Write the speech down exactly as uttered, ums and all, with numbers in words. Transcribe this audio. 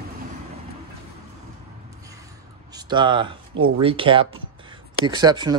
Just a little recap, with the exception of